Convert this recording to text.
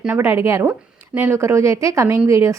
పెట్టినప్పుడు అడిగారు. నేను ఒక రోజు అయితే కమింగ్ వీడియోస్.